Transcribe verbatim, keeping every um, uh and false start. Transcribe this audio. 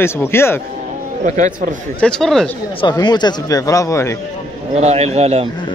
فيسبوك ياك؟ راك تتفرج فيه. تتفرج صافي، متتبع، برافو عليك. وراعي الغلام.